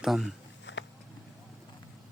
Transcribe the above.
Там.